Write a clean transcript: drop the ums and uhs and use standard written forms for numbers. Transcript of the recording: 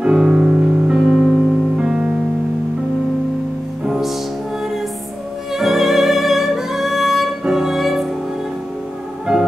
Fish gonna swim and birds gonna fly.